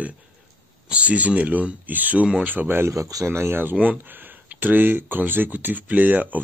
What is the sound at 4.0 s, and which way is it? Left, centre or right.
Speech, right.